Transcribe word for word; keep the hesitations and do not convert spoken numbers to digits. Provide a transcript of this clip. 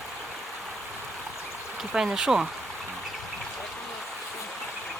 Taki fajny szum.